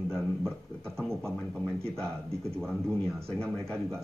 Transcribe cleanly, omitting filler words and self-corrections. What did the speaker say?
Dan ketemu pemain-pemain kita di kejuaraan dunia sehingga mereka juga.